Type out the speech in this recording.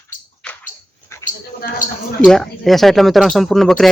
या या साईडला मित्रांनो संपूर्ण बकरी.